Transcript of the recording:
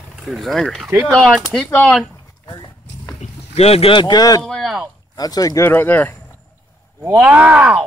Dude is angry. Keep going, keep going. Good, good, good. All the way out. I'd say good right there. Wow.